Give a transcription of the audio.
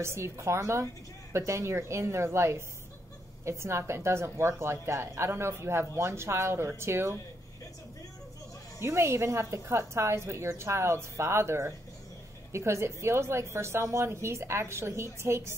Receive karma, but then you're in their life. It doesn't work like that. I don't know if you have one child or two. You may even have to cut ties with your child's father, because it feels like for someone, he takes